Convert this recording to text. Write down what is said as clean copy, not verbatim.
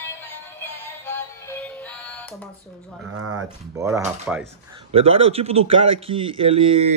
Tomar seu zóio. Ah, bora, rapaz. O Eduardo é o tipo do cara que ele.